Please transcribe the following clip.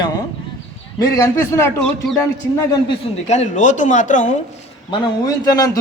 మీరు కనిపిస్తున్నట్టు చూడడానికి చిన్నగా కనిపిస్తుంది, కానీ లోతు మాత్రం మనం ఊహించనంత.